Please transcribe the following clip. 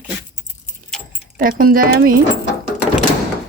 তো এখন যাই আমি।